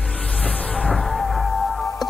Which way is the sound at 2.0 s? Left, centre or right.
Left.